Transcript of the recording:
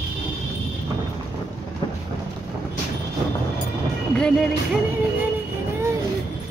घनर घनर घनर.